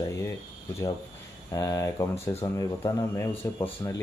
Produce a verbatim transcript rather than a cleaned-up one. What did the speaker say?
चाहिए कुछ आप कमेंट सेक्शन में बताना, मैं उसे पर्सनली।